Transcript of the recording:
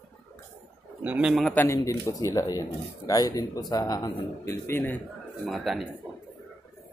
May mga tanim din po sila, ayan. Gaya din po sa ano, Pilipinas, may mga tanim po.